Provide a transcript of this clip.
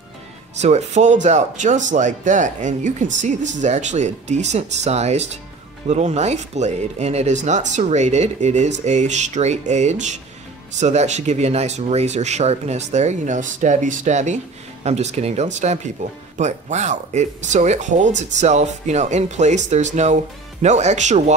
So it folds out just like that, and you can see this is actually a decent sized little knife blade, and it is not serrated, it is a straight edge, so that should give you a nice razor sharpness there, you know, stabby stabby. I'm just kidding, don't stab people. But wow, it holds itself, you know, in place. There's no extra